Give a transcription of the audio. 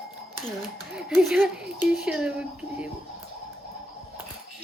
Я ще не викрив.